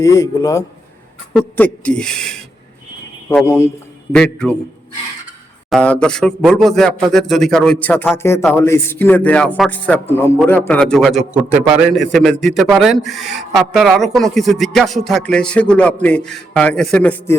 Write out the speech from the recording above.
এগুলো প্রত্যেকটি common bedroom. দর্শক, বলবো যে আপনাদের যদি কারো ইচ্ছা থাকে তাহলে স্ক্রিনে দেওয়া হোয়াটসঅ্যাপ নম্বরে আপনারা যোগাযোগ করতে পারেন, SMS দিতে পারেন। আপনার আরো কোনো কিছু জিজ্ঞাসা থাকলে সেগুলো আপনি SMS দিয়ে।